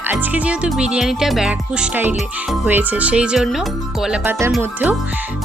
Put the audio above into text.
আজকে যেহেতু বিরিয়ানিটা ব্যারাকপুর স্টাইলে হয়েছে, সেই জন্য কলা পাতার মধ্যেও।